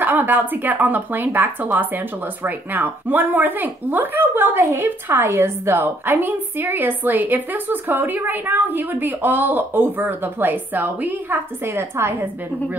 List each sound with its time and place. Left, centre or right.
0.0 s speech: right